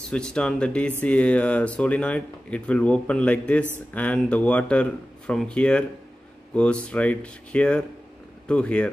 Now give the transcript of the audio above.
Switched on the DC solenoid, it will open like this, and the water from here goes right here to here.